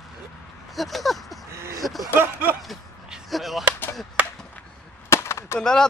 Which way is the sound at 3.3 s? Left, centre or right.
Centre.